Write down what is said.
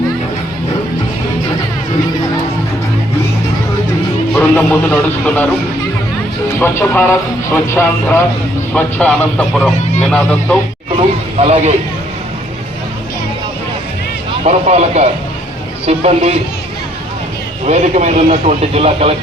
బృందం ముందు నడుస్తున్నారు. స్వచ్ఛ భారత్, స్వచ్ఛాంధ్ర, స్వచ్ఛ అనంతపురం నినాదంతో అలాగే పురపాలక సిబ్బంది, వేదిక మీద ఉన్నటువంటి జిల్లా కలెక్టర్.